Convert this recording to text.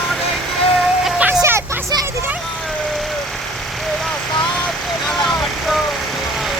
পাশে আয়, পাশে আয় এদিকে।